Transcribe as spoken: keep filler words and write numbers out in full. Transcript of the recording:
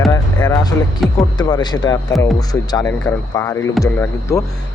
এরা এরা আসলে কি করতে পারে সেটা আপনারা অবশ্যই জানেন, কারণ পাহাড়ি লোকজনরা কিন্তু।